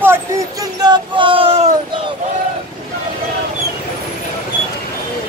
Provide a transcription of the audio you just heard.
Party जिंदाबाद।